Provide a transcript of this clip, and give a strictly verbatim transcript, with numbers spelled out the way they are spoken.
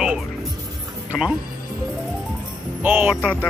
Lord. Come on. Oh, I thought that.